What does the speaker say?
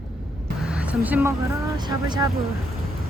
점심 먹으러 샤브샤브.